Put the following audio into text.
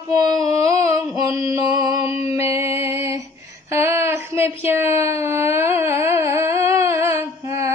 Πόνομαι, αχ, με πιάνει.